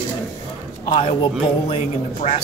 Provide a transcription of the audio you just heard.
And Iowa bowling and Nebraska.